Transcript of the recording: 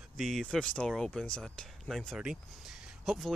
The thrift store opens at 9:30. Hopefully.